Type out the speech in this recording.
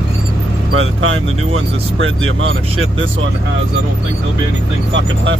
By the time the new ones have spread the amount of shit this one has, I don't think there'll be anything fucking left.